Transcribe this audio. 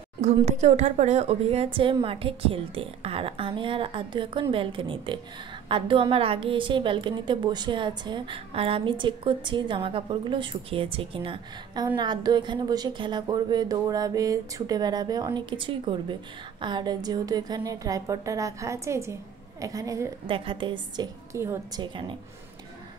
ঘুম থেকে ওঠার পরে অভি গেছে মাঠে খেলতে, আর আমি আর আদ্যু এখন ব্যালকনিতে। আদ্যু আমার আগে এসেই ব্যালকনিতে বসে আছে, আর আমি চেক করছি জামা কাপড়গুলো শুকিয়েছে কিনা। এখন আদ্যু এখানে বসে খেলা করবে, দৌড়াবে, ছুটে বেড়াবে, অনেক কিছুই করবে। আর যেহেতু এখানে ট্রাইপডটা রাখা আছে, যে এখানে দেখাতে এসছে কি হচ্ছে এখানে।